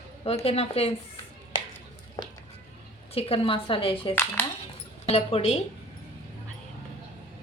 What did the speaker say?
ఓకేనా friends? Chicken masala వేసేస్తున్నా, పొడి.